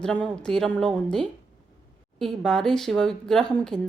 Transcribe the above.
తీరంలో ఉంది. ఈ భారీ శివ విగ్రహం కింద.